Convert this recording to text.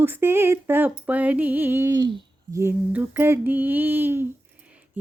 చూస్తే తప్పని ఎందుకని?